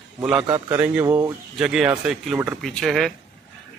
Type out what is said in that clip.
मुलाकात करेंगे। वो जगह यहाँ से 1 किलोमीटर पीछे है।